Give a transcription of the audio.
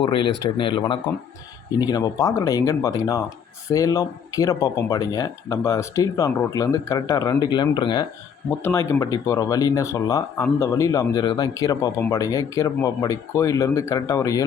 Real estate நேரில் வணக்கம். இன்றைக்கி நம்ம பார்க்குற இடம் எங்கேன்னு பார்த்தீங்கன்னா சேலம் கீரப்பாப்பம்பாடிங்க. நம்ம ஸ்டீல் பிளான்ட் ரோட்லேருந்து கரெக்டாக 2 கிலோமீட்டருங்க. முத்துநாயக்கம்பட்டி போகிற வழின்னே சொல்லலாம். அந்த வழியில் அமைஞ்சிருக்கிறது தான் கீரப்பாப்பம்பாடிங்க. கீரப்பாப்பம்பாடி கோயிலேருந்து கரெக்டாக ஒரு